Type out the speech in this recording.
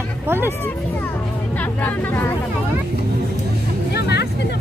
ଭଲ ଦିଶୁଛି।